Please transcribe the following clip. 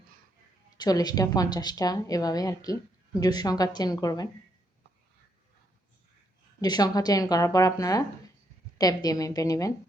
40টা 50টা এভাবে আর কি জোড় সংখ্যা চেন করবেন। জোড় সংখ্যা চেন করার পর আপনারা ট্যাপ দিয়ে মেপে নেবেন।